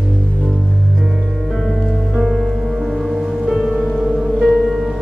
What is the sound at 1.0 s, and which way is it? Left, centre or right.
Music, centre.